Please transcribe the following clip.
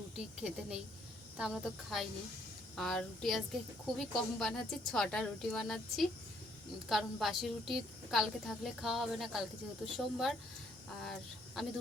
রুটি খেতে নেই, তা আমরা তো খাইনি। আর রুটি আজকে খুবই কম বানাচ্ছি, 6টা রুটি বানাচ্ছি, কারণ বাসি রুটি কালকে থাকলে খাওয়া হবে না, কালকে যেহেতু সোমবার। আর আমি।